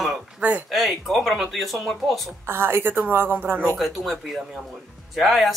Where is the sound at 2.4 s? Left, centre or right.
Right.